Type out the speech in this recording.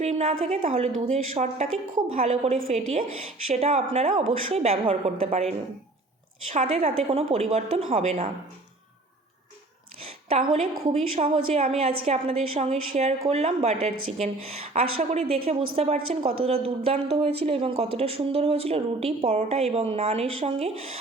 Cream না থাকে তাহলে দুধের সরটাকে খুব ভালো করে ফেটিয়ে সেটা আপনারা অবশ্যই ব্যবহার করতে পারেন, স্বাদে তাতে কোনো পরিবর্তন হবে না। তাহলে খুবই সহজে আমি আজকে আপনাদের সঙ্গে শেয়ার করলাম বাটার চিকেন। আশা করি দেখে বুঝতে পারছেন কতটা দুর্দান্ত হয়েছিল এবং কতটা সুন্দর হয়েছিল রুটি, পরোটা এবং নানের সঙ্গে।